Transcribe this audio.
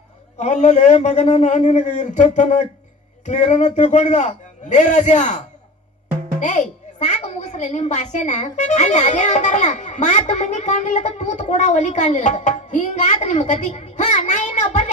ಅಲ್ಲಲೇ ಮಗನ, ನಾನು ನಿನಗೆ ಇರ್ತತನ ಕ್ಲಿಯರನ್ನ ತಿಳ್ಕೊಂಡಿದ. ಲೇ ರಾಜ. ಏಯ್, ಸಾಕು, ಮುಗಿಸ್ರಲ್ಲ ನಿಮ್ ಭಾಷೆನ. ಅಲ್ಲ, ಅದೇನೋ ಅಂತಾರಲ್ಲ, ಮಾತು ಮನಿ ಕಾಣ್ಲಿಲ್ಲ, ತೂತು ಕೂಡ ಒಲಿ ಕಾಣ್ಲಿಲ್ಲ, ಹಿಂಗಾತ ನಿಮ್ಮ ಕತಿ. ಹಾ, ನಾ ಇನ್ನ ಬರ್ಲಿ.